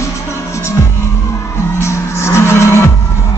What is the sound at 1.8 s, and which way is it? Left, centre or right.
Music, left.